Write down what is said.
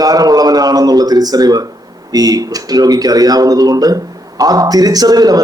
അധികാരമുള്ളവനാണെന്നുള്ള തിരിച്ചറിവ് ഈ കുഷ്ഠരോഗിക്ക് അറിയാവുന്നത് കൊണ്ട് ആ തിരിച്ചറിവിൽ അവൻ